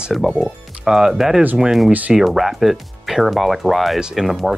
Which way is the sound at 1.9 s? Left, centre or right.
Right.